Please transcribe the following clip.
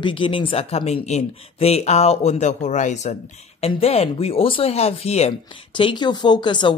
Beginnings are coming in. They are on the horizon. And then we also have here, take your focus away.